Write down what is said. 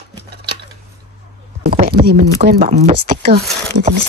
Quẹn thì mình quên bỏ một sticker. Thì mình.